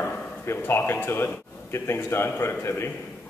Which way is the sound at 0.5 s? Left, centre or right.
Left.